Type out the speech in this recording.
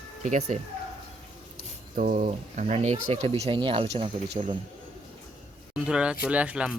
ঠিক আছে? তো আমরা নেক্সট একটা বিষয় নিয়ে আলোচনা করি, চলুন। বন্ধুরা, চলে আসলাম।